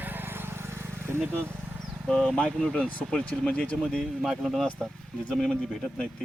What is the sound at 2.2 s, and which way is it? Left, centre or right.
Speech, left.